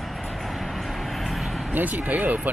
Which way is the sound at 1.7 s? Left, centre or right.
Right.